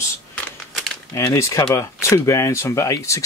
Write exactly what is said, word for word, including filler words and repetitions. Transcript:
And these cover two bands from about eight, six.